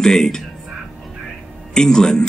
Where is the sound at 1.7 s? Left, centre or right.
Centre.